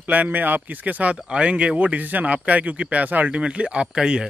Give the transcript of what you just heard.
Plan में आप किसके साथ आएंगे वो डिसीजन आपका है, क्योंकि पैसा अल्टीमेटली आपका ही है।